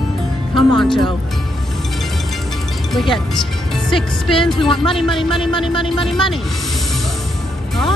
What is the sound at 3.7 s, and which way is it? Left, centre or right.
Speech, centre.